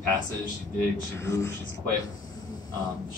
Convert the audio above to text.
Passes, she digs, she moves, she's quick.